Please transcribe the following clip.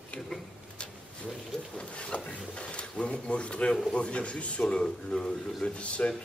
Oui, moi, je voudrais revenir juste sur le 17.